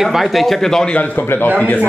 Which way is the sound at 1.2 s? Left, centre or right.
Left.